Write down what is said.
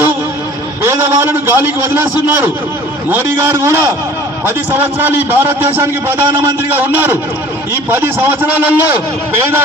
పేదవాళ్ళను గాలికి వదిలేస్తున్నారు. మోడీ గారు కూడా 10 సంవత్సరాలు ఈ భారతదేశానికి ప్రధానమంత్రిగా ఉన్నారు. ఈ 10 సంవత్సరాలలో పేద